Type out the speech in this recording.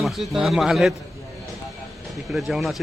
मामा आलेत इकडे जेवणाची.